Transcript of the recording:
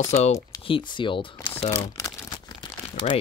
Also heat sealed, so. Alright.